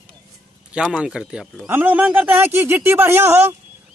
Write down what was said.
क्या मांग करते हैं आप लोग? हम लोग मांग करते हैं कि गिट्टी बढ़िया हो।